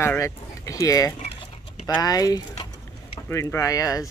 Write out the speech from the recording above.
Carrot here by Greenbriars.